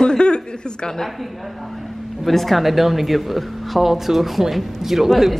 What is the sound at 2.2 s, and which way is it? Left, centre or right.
Speech, centre.